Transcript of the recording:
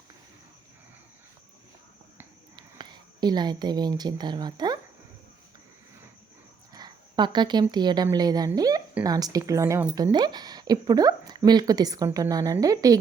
ఇలా అయితే వేయించిన తర్వాత పక్కకేం తీయడం లేదండి, నాన్ స్టిక్లోనే ఉంటుంది. ఇప్పుడు మిల్క్ తీసుకుంటున్నానండి. టీ.